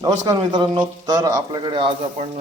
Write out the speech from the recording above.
नमस्कार मित्रांनो, तर आपल्याकडे आज आपण